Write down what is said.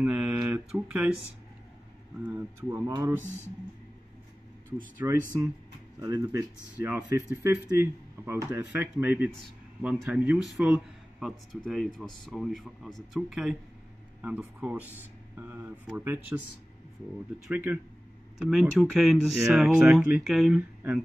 Then 2Ks, 2 Amarus, 2 Streusen, a little bit, yeah, 50-50 about the effect. Maybe it's one time useful, but today it was only as a 2K. And of course 4 batches for the trigger. The main 2K in this whole game. And